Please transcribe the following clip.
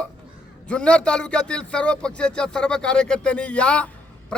जुन्नर तालुक्यातील सर्व पक्षाच्या सर्व कार्यकर्त्यांनी या.